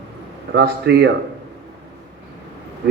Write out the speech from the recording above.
ರಾಷ್ಟ್ರೀಯ.